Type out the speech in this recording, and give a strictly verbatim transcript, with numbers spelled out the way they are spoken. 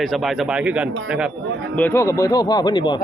สบายสบายคือกันนะครับ เบอร์โทรกับเบอร์โทรพ่อเพิ่นนี่บ่